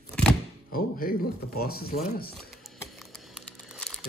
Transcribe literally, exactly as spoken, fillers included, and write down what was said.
Oh, hey, look, the boss is last.